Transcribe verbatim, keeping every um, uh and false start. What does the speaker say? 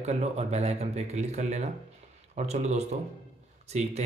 कर लो और bell icon पे क्लिक कर लेना। और चलो दोस्तों सीखते हैं।